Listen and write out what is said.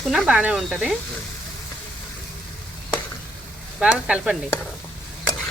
బాగానే ఉంటుంది. బాగా కలపండి.